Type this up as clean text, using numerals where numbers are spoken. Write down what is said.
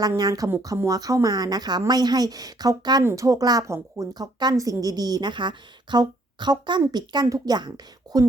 ลังงานขมุกขมัวเข้ามานะคะ ไม่ให้เขากั้นโชคลาภของคุณเขากั้นสิ่งดีๆนะคะเขากั้นปิดกั้นทุกอย่างคุณ